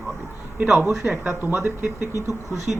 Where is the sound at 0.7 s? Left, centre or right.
Centre.